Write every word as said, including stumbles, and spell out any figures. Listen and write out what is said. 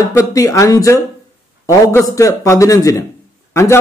നാൽപ്പത്തി അഞ്ച് ഓഗസ്റ്റ് പതിനഞ്ചിന്. അഞ്ചാം.